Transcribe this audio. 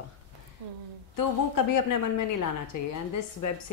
तो वो कभी अपने मन में नहीं लाना चाहिए। And this web.